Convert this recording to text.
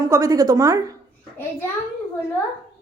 কবে থেকে তোমার? এক্সাম হলো।